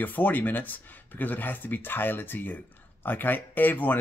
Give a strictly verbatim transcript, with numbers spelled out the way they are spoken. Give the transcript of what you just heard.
Or forty minutes, because it has to be tailored to you. Okay, everyone.